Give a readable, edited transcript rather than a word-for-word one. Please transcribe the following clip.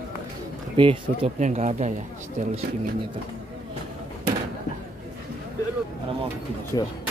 Tapi tutupnya nggak ada ya, stainless ininya tuh. Sure.